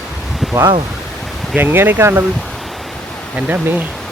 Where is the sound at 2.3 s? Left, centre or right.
Centre.